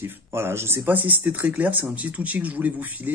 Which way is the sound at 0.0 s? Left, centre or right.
Right.